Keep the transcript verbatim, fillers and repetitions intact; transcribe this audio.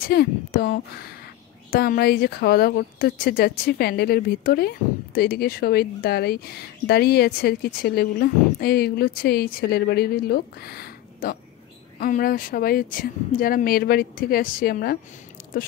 তো তা আমরা এই যে খাওয়া দাওয়া করতে হচ্ছে যাচ্ছি প্যান্ডেলের ভিতরে। তো এদিকে সবাই দাঁড়াই দাঁড়িয়ে আছে আর কি ছেলেগুলো। এইগুলো হচ্ছে এই ছেলের বাড়ির লোক। তো আমরা সবাই হচ্ছে যারা মেয়ের বাড়ির থেকে আসছি আমরা। তো।